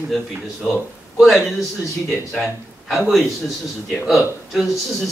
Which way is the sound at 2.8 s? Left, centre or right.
Centre.